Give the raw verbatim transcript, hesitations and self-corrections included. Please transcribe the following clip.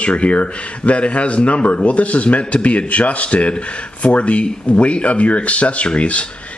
Here that it has numbered. Well, this is meant to be adjusted for the weight of your accessories.